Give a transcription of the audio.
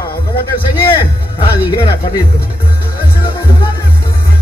Como te enseñé. Ah, dijera, Juanito.